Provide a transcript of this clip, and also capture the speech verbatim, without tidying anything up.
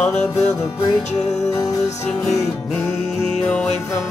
Gonna build the bridges to lead me away from.